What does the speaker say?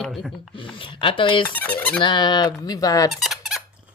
A to jest na wiwat.